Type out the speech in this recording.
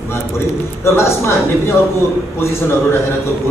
Mark पऱ्यो। र लास्टमा हामीले पनि अर्को पोजिसनहरू राखेर त्यो।